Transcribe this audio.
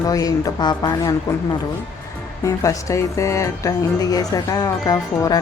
ఏంటో పాప అని అనుకుంటున్నారు. మేము ఫస్ట్ అయితే ట్రైన్ దిగేసాక ఒక 4.